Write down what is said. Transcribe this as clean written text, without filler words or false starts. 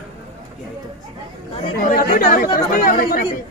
Ya itu. Tapi udah dapat restu ya, Bang Thariq?